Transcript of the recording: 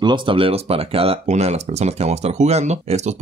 Los tableros para cada una de las personas que vamos a estar jugando. Estos